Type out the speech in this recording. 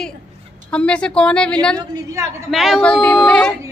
हम में से कौन है विनर? मैं हूँ।